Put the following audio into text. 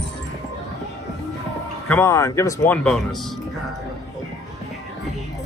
Come on, give us one bonus.